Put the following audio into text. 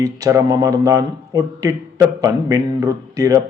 ஈச்சரமர்ந்தான் ஒட்டிட்ட பண்பின் ருத்திர.